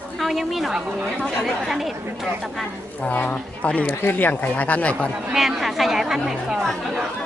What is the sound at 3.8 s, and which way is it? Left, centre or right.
Speech, left.